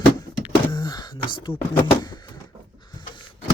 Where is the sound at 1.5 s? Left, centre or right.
Centre.